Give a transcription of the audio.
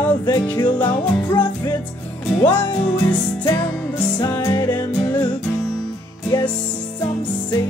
They kill our prophets while we stand aside and look. Yes, some say.